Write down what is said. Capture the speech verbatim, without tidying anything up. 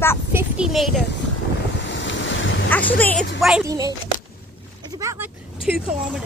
About fifty meters. Actually, it's way fifty meters. It's about like two kilometers.